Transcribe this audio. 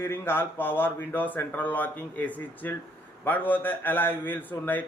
Steering, all power window, central locking, AC chilled. But పోతే alloy wheels ఉన్నాయి.